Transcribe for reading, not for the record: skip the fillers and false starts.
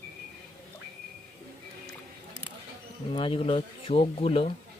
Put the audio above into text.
মাছগুলো চোখগুলো।